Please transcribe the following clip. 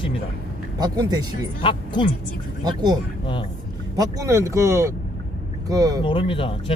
씨입니다. 박군태 씨. 박군. 박군. 박군은 그 모릅니다.